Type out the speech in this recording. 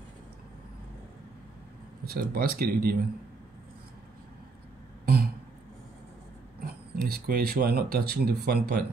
It's a basket already, man. This square issue, I'm not touching the front part.